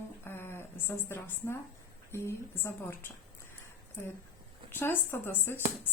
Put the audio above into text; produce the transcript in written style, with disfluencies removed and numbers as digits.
Zazdrosne i zaborcze. Często dosyć.